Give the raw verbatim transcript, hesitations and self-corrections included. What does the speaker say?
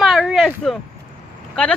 A race. Cause.